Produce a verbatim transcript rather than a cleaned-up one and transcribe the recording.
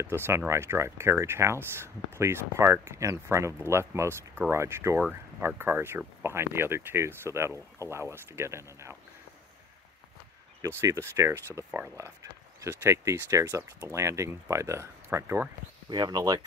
At the Sunrise Drive Carriage House, please park in front of the leftmost garage door. Our cars are behind the other two, so that'll allow us to get in and out. You'll see the stairs to the far left. Just take these stairs up to the landing by the front door. We have an electric